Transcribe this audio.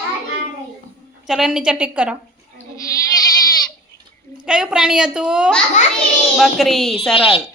ચલો, એની નીચે ટીક કરો. કયું પ્રાણી હતું? બકરી. સરસ.